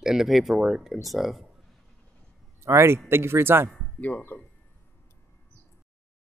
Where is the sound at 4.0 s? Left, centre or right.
Left.